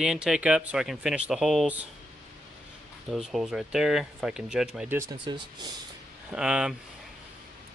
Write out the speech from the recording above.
The intake up so I can finish the holes. Those holes right there, if I can judge my distances.